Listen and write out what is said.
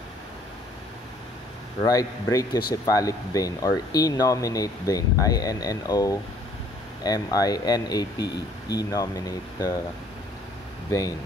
Right brachiocephalic vein or innominate vein, I-N-N-O-M-I-N-A-T-E, innominate vein.